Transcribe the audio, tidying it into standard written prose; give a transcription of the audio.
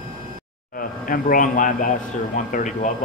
MBraun Landmaster 130 glove.